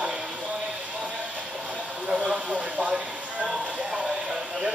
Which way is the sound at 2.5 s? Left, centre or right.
Right.